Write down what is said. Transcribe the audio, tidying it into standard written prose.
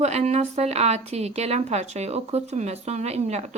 En-nassel ati, gelen parçayı oku, sümme sonra imla.